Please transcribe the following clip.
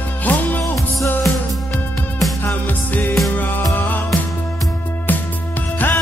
Oh no, sir, I must say wrong.